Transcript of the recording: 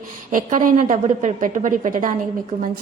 ఎక్కడైనా డబ్బులు పెట్టుబడి పెట్టడానికి మీకు మంచి.